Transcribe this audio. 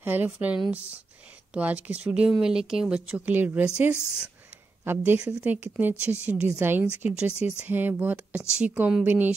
Hello friends, तो आज की इस वीडियो में लेके आई हूँ बच्चों के लिए ड्रेसेस। आप देख सकते हैं कितने अच्छे अच्छे डिज़ाइंस की ड्रेसेस हैं, बहुत अच्छी कॉम्बिनेशन।